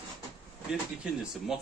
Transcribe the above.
Bir ikincisi motor.